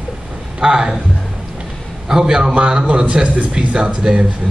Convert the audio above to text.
All right. I hope y'all don't mind. I'm going to test this piece out today. If